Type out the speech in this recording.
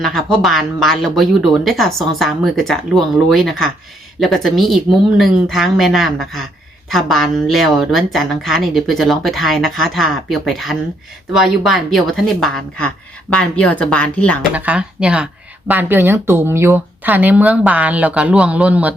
นะคะ พอบาน บานแล้วบ่อยู่โดนเด้อค่ะ 2-3 มื้อก็จะร่วงโรยนะคะ แล้วก็จะมีอีกมุมหนึ่งทางแม่น้ำนะคะ ถ้าบานแล้ววันจันทร์อังคารนี่เดี๋ยวเปียวจะลองไปถ่ายนะคะ ถ้าเปียวไปทัน แต่ว่าอยู่บ้านเปียวบ่ทันได้บานค่ะ บ้านเปียวจะบานทีหลังนะคะ เนี่ยค่ะ บ้านเปียวยังตูมอยู่ ถ้าในเมืองบานแล้วก็ร่วงหล่นหมด